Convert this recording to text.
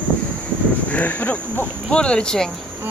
Burger King.